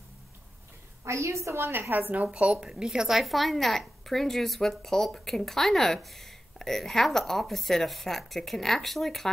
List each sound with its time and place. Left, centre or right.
1.0 s a woman's voice: right
2.2 s a woman's voice: centre